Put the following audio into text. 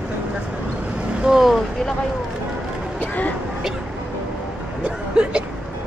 Oh, pila kayo.